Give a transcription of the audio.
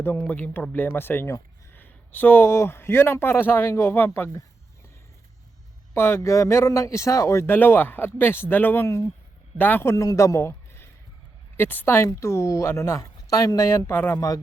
Maging problema sa inyo. So, yun ang para sa akin, GoFam, pag meron ng isa or dalawa, at best dalawang dahon ng damo, it's time to ano na, time na yan para mag